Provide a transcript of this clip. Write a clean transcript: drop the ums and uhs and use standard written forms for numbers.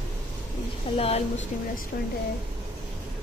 हलाल मुस्लिम रेस्टोरेंट है।